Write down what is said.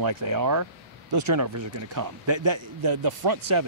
Like they are, those turnovers are going to come. The front seven.